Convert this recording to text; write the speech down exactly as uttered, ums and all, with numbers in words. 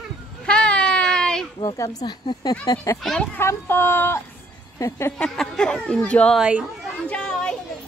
Hi! Welcome sa Welcome po! Enjoy. Enjoy!